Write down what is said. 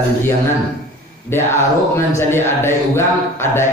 Santiangan. Dek arok mancaliak adaik urang, adaik